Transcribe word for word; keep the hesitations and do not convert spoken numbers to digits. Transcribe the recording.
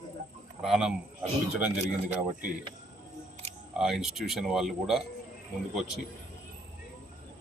ప్రాణం అర్పించడం జరిగింది కాబట్టి ఆ ఇన్స్టిట్యూషన్ వాళ్ళు కూడా ముందుకొచ్చి.